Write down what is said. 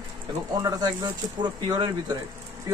এবং ওড়নাটা থাকবে হচ্ছে পুরো পিওরের ভিতরে।